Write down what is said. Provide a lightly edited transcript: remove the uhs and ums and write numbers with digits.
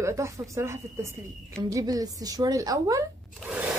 تبقى تحفة بصراحة في التسليك. نجيب الاستشوار الأول.